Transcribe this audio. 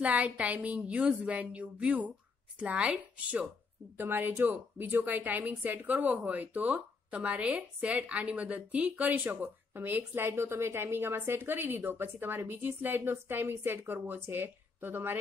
Slide timing use when you view slide show. તમારે જો બીજો કાંઈ ટાઈમિંગ સેટ કરવો હોય તો તમારે સેટ આની મદદથી કરી શકો. તમે એક સ્લાઇડનો તમે ટાઈમિંગ આમાં સેટ કરી દીધો, પછી તમારે બીજી સ્લાઇડનો ટાઈમિંગ સેટ કરવો છે તો તમારે.